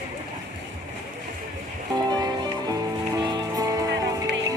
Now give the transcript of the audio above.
นี่ท่าร้องเพลง